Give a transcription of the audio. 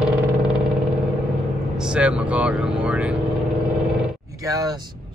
7 o'clock in the morning. You guys,